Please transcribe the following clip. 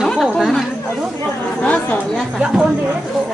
Ko'o ta na.